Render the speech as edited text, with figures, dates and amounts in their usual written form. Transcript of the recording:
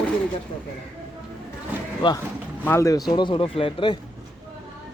বাহ, মালদ্বীপের ছোট ছোট ফ্ল্যাট রে।